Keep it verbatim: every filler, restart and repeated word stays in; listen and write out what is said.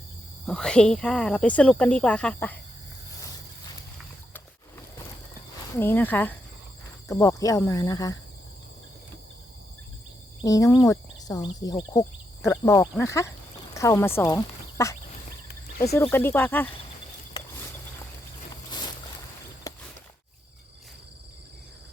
โอเคค่ะ เราไปสรุปกันดีกว่าค่ะไป นี้นะคะ กระบอกที่เอามานะคะ มีทั้งหมดสอง สี่ หก หกกระบอกนะคะ เข้ามาสองไป ไปสรุปกันดีกว่าค่ะ